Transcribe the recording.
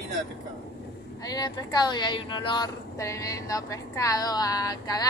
Harina de pescado. Harina de pescado y hay un olor tremendo a pescado, a cadáver.